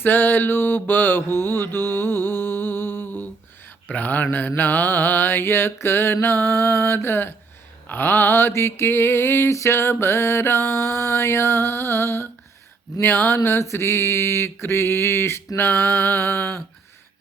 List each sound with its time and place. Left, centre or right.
0.0 s mantra: left